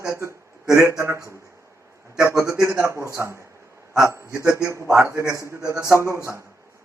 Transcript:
त्यांचं करिअर त्यांना ठरवू दे आणि त्या पद्धतीने त्यांना प्रोत्साहन द्या. हा, जिथं ते खूप अडचणी असतील तिथं त्यांना समजावून सांगा.